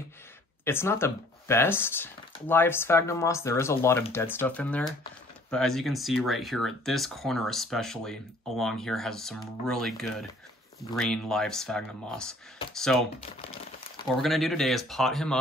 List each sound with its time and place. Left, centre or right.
0.7 s speech: centre
13.2 s crumpling: centre
14.2 s speech: centre